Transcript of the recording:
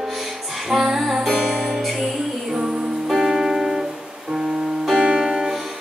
사랑은 뒤로.